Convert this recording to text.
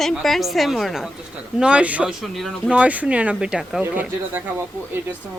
Same pant, same ওড়না। 999 টাকা, ওকে। এবার যেটা দেখাবো আপু, এই ড্রেসটা।